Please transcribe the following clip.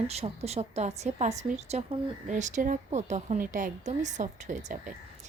শক্ত শক্ত আছে। 5 মিনিট যখন রেস্টে রাখবো তখন এটা একদমই সফট হয়ে যাবে।